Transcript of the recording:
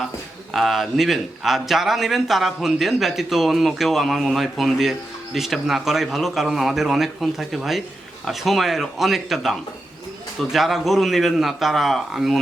নেবেন। আর যারা নেবেন তারা ফোন দেন, ব্যতীত অন্য কেউ আমার মনে হয় ফোন দিয়ে ডিস্টার্ব না করাই ভালো, কারণ আমাদের অনেক ফোন থাকে ভাই, আর সময়ের অনেকটা দাম। তো যারা গরু নেবেন না তারা আমি মনে